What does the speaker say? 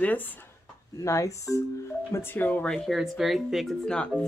This nice material right here, it's very thick, it's not